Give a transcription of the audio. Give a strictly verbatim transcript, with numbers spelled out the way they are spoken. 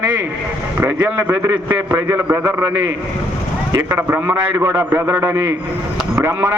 ప్రజల్ని బెదిరిస్తే ప్రజలు బెదర్రని, ఇక్కడ బ్రహ్మనాయుడు కూడా బెదరడని, బ్రహ్మనాయుడు.